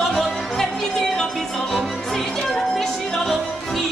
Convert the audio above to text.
Ennyit ér a bizalom, szégyellem és síralom.